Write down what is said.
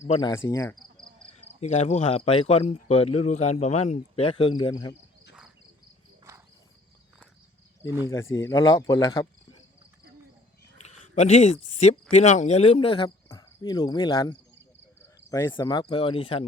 บ่น่าสิยาก ปีกายผู้ข้าไปก่อนเปิดฤดูกาลประมาณแปะครึ่งเดือนครับ ที่นี่ก็สิเลาะๆ พุ้นละครับ วันที่ 10 พี่น้องอย่าลืมเด้อครับ มีลูกมีหลาน ไปสมัครไปออดิชั่น